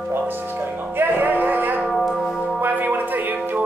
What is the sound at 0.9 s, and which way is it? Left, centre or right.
Music, right.